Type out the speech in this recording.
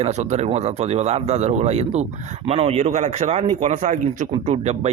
శుద్ధ నిర్గుణతత్వ పదార్థ దరువుల ఎందు మనం ఎరుక లక్షణాన్ని కొనసాగించుకుంటూ 70.